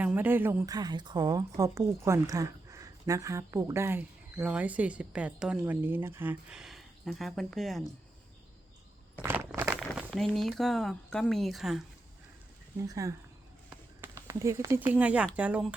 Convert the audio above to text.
ยังไม่ได้ลงขายขอปลูกก่อนค่ะ นะคะ ปลูกได้148ต้นวันนี้นะคะ นะคะเพื่อนๆ ในนี้ก็มีค่ะ นี่ค่ะ บางทีก็จริงๆอะอยากจะลง